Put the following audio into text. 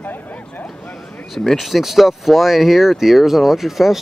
Some interesting stuff flying here at the Arizona ElectriFest.